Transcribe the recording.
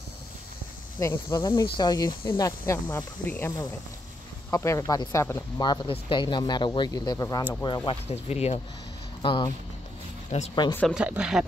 Things, but let me show you. It knocked down my pretty amaranth. Hope everybody's having a marvelous day, no matter where you live around the world watching this video. Let's bring some type of happiness.